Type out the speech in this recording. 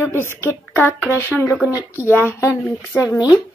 Biscuit का crush हम लोगों ने किया है मिक्सर में।